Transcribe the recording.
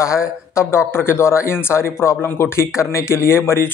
है, तब डॉक्टर के द्वारा इन सारी प्रॉब्लम को ठीक करने के लिए मरीज।